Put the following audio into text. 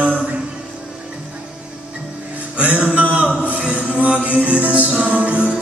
When I'm off and walking to the song.